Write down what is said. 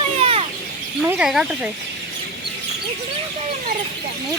मग हे काय घाटच आहे. मग.